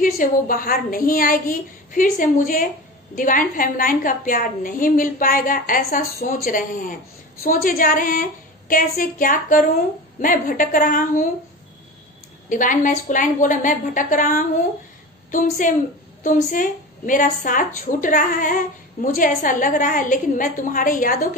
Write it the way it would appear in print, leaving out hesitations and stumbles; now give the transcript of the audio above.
फिर से वो बाहर नहीं आएगी, फिर से मुझे डिवाइन फेमिनाइन का प्यार नहीं मिल पाएगा, ऐसा सोच रहे हैं, सोचे जा रहे हैं कैसे क्या करूं, मैं भटक रहा हूं। डिवाइन मैस्कुलाइन बोले मैं भटक रहा हूं, तुमसे मेरा साथ छूट रहा है, मुझे ऐसा लग रहा है, लेकिन मैं तुम्हारे यादों के